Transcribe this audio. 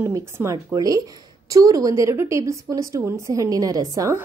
Mix ಮಾಡ್ಕೊಳ್ಳಿ. ಚೂರು ಒಂದೆರಡು ಟೇಬಲ್ ಸ್ಪೂನಷ್ಟು ಹುಣಸೆ ಹಣ್ಣಿನ ರಸ.